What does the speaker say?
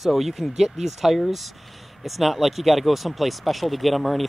So you can get these tires. It's not like you got to go someplace special to get them or anything.